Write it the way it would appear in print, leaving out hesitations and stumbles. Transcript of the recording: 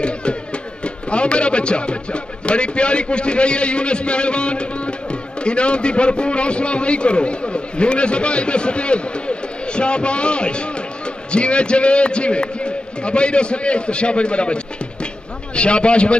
आओ मेरा बच्चा, बड़ी प्यारी कुश्ती रही है यूनुस पहलवान, इनाम दी भरपूर हौसला अफजाई करो। यूनुस अब्बा इधर स्टेज, शाबाश, जीवे जवे जीवे। अब्बा इधर स्टेज तो शाबाश मेरा बच्चा, शाबाश।